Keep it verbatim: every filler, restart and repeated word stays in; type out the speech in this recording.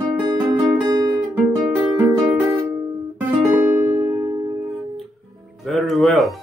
Very well.